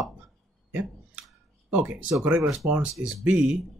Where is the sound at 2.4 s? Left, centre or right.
Centre.